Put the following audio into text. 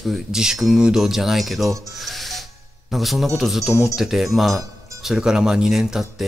自粛ムードじゃないけど、なんかそんなことずっと思ってて、まあそれからまあ2年経って。